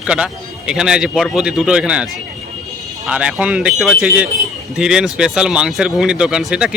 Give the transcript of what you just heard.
কাটা এখানে আছে, পরপরই দুটো এখানে আছে। আর এখন দেখতে পাচ্ছি যে ধীরেন স্পেশাল মাংসের ঘুগনির দোকান, সেটা।